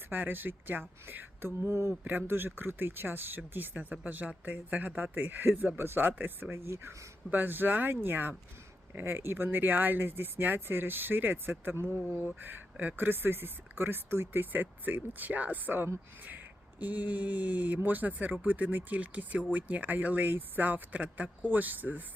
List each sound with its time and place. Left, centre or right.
0.1 s speech: right
2.0 s speech: right
6.7 s speech: right
7.3 s speech: right